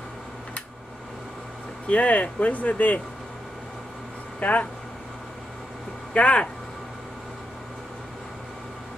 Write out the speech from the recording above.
Isso aqui é coisa de ficar.